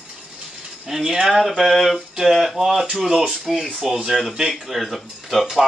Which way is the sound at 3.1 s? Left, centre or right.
Centre.